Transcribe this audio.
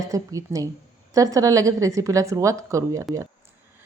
जास्त पीत नाही. तर चला लगेच रेसिपीला सुरुवात करूया.